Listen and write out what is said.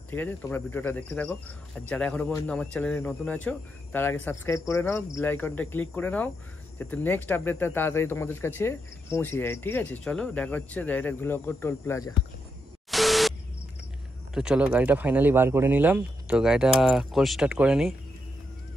ঠিক আছে, তোমরা ভিডিওটা দেখতে থাকো। আর যারা এখনো পর্যন্ত আমার চ্যানেলে নতুন আছো তার আগে সাবস্ক্রাইব করে নাও, বেল আইকনটা ক্লিক করে নাও, যাতে নেক্সট আপডেটটা তাড়াতাড়ি তোমাদের কাছে পৌঁছে যায়। ঠিক আছে, চলো দেখা হচ্ছে direct Dhulagarh toll plaza. তো চলো গাড়িটা ফাইনালি বার করে নিলাম। তো গাড়িটা কোল্ড স্টার্ট করে নিই।